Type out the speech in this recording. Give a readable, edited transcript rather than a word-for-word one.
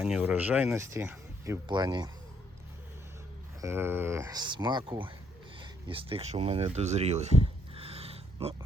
Плані врожайності і в плані смаку із тих, що в мене дозріли. Ну,